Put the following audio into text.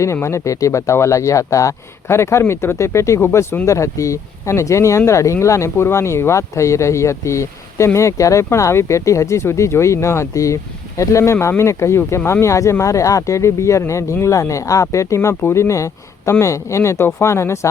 મને પેટી બતાવવા લાગ્યા હતા. ખરેખર મિત્રો, તે પેટી ખૂબ જ સુંદર હતી અને જેની અંદર આ ઢીંગલાને પૂરવાની વાત થઈ રહી હતી તે મેં ક્યારેય પણ આવી પેટી હજી સુધી જોઈ ન હતી. એટલે મેં મામીને કહ્યું કે મામી, આજે મારે આ ટેડી બિયરને, ઢીંગલાને આ પેટીમાં પૂરીને તમે એને તોફાન અને